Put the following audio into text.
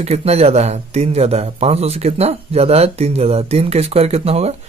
कितना ज्यादा है? 3 ज्यादा है। 500 से कितना ज्यादा है? 3 ज्यादा है। 3 का स्क्वायर कितना होगा?